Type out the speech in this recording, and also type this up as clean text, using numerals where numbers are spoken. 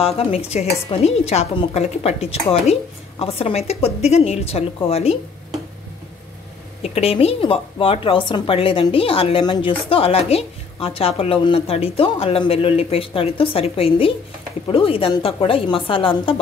బాగా మిక్స్ చేసేసుకొని చేప ముక్కలకి పట్టించుకోవాలి. అవసరమైతే కొద్దిగా నీళ్ళు చల్లుకోవాలి. ఇక్కడేమి వాటర్ అవసరం పడలేదండి. ఆ లెమన్ జ్యూస్తో అలాగే ఆ చేపల్లో ఉన్న తడితో, అల్లం వెల్లుల్లి పేస్ట్ తడితో సరిపోయింది. ఇప్పుడు ఇదంతా కూడా ఈ మసాలా అంతా.